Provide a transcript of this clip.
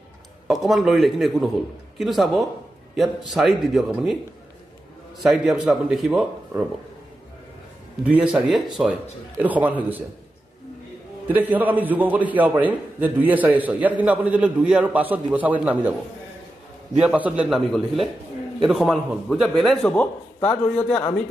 অকণমান লৰিলে কিন্তু একো নহ'ল। কিন্তু চাব, ইয়াত 4 দি দিয়ক আপুনি। 4 দিয়াৰ পিছত আপুনি দেখিব, ৰ'ব, 2 4 6, এইটো সমান হৈ গৈছে। তেতিয়া সিহঁতক আমি যোগ অংকটো শিকাব পাৰিম যে 2 4 6। ইয়াত কিন্তু আপুনি যদি 2 আৰু 5ত দিব, চাব এইটো নামি যাব। 2 আৰু 5ত দিলে নামি গ'ল, দেখিলে? এইটো সমান হ'ল। যেতিয়া বেলেঞ্চ হ'ব, তাৰ জৰিয়তে আমি।